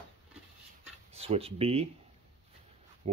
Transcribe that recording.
Switch B will